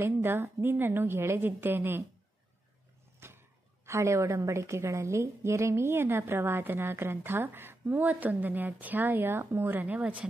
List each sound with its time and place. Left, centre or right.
0.0 s a woman's voice: right
3.2 s a sound: right
3.8 s a woman's voice: right; by 10.2 s centre